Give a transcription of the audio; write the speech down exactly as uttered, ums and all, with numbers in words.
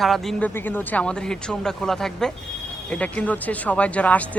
সারা দিনব্যাপী কিন্তু হচ্ছে আমাদের হিট শোরুমটা খোলা থাকবে। এটা কিন্তু হচ্ছে সবাই যারা আসতে।